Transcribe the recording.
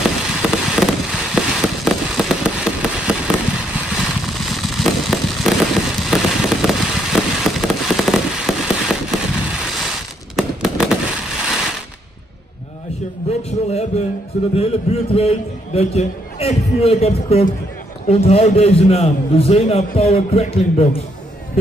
Ja, als je een box wil hebben, zodat de hele buurt weet dat je echt vuurwerk hebt gekocht, onthoud deze naam, de Zena Power Crackling Box.